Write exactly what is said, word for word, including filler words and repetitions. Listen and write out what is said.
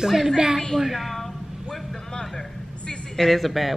Said a bad word. It is a bad